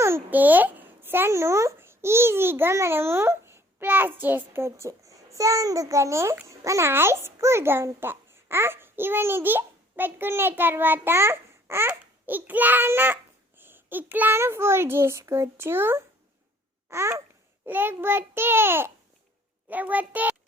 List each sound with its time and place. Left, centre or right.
0.3 s a child's voice: right
17.7 s a child's voice: right